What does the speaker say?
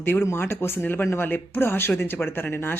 దేవుడు మాట కోసం నిలబడిన వాళ్ళు ఎప్పుడూ ఆశీర్వదించబడతారండి.